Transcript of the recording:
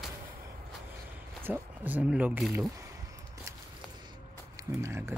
טוב, אז הם לא גילו. הנה.